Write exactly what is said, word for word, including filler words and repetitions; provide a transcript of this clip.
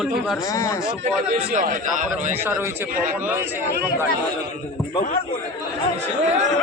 Goalkeeper Suman Supaul, তারপরে মুসা রয়েছে, পবন রয়েছে এবং গাড়ি।